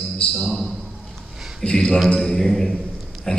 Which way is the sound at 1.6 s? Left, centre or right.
Centre.